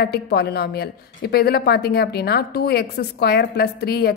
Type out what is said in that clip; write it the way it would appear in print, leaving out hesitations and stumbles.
Quadratic polynomial. இப்போ இதில் பார்த்தீங்க அப்படின்னா 2x square plus 3x.